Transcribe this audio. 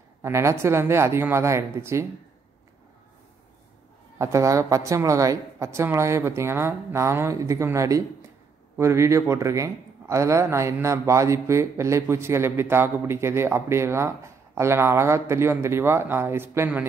நான் நினச்சதுலேருந்தே அதிகமாக தான் இருந்துச்சு. அடுத்ததாக பச்சை மிளகாயை பார்த்திங்கன்னா நானும் இதுக்கு முன்னாடி ஒரு வீடியோ போட்டிருக்கேன். அதில் நான் என்ன பாதிப்பு, வெள்ளை பூச்சிகள் எப்படி தாக்கு பிடிக்கிறது அப்படியெல்லாம் அதில் நான் அழகாக தெளிவாக நான் எக்ஸ்பிளைன் பண்ணி.